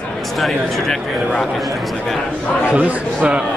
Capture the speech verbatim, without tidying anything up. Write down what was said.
Study the trajectory of the rocket, things like that. So this is uh,